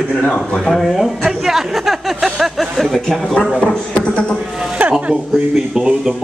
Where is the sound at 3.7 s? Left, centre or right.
Left.